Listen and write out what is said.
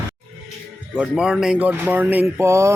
Good morning, good morning po.